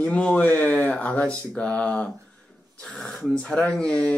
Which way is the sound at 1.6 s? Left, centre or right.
Centre.